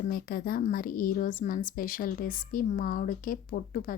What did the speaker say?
కదా. మరి ఈరోజు మన స్పెషల్ రెసిపీ మామిడికాయ పొట్టు.